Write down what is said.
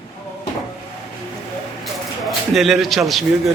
Neleri çalışmıyor.